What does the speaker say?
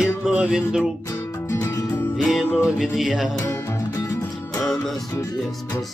Виновен друг, виновен я, а на суде спросил.